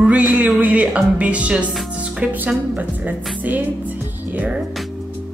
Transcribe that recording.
Really, really ambitious description, but let's see it here.